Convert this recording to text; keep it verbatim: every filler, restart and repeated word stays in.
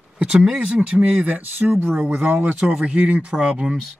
It's amazing to me that Subaru, with all its overheating problems,